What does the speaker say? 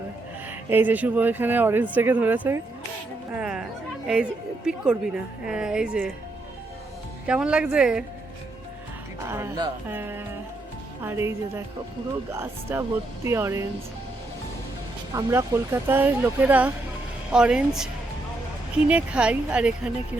এই যে শুভ এখানে অরেঞ্জটাকে ধরেছে। হ্যাঁ, এই যে পিক করবি না। হ্যাঁ, এই যে কেমন লাগছে? হ্যাঁ, আর এই যে দেখো পুরো গাছটা ভর্তি অরেঞ্জ। আমরা কলকাতার লোকেরা অরেঞ্জ কিনে খাই, আর এখানে কি।